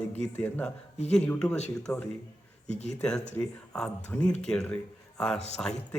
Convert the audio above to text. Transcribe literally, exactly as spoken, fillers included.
ಗೀತೆಯನ್ನು ಈಗೇನು ಯೂಟ್ಯೂಬಲ್ಲಿ ಸಿಗ್ತಾವ್ರಿ. ಈ ಗೀತೆ ಹಚ್ಚಿರಿ, ಆ ಧ್ವನಿ ಕೇಳ್ರಿ, ಆ ಸಾಹಿತ್ಯ.